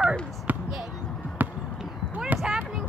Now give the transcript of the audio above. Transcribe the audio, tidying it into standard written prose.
Yay. What is happening?